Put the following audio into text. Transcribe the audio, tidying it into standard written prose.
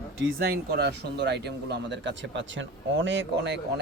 Design করা সুন্দর আইটেমগুলো আমাদের কাছে পাচ্ছেন। অনেক অনেক অনেক।